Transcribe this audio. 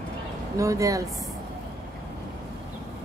Noodles.